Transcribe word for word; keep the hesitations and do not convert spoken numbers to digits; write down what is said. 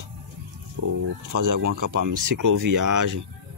Ou fazer algum acampamento, cicloviagem.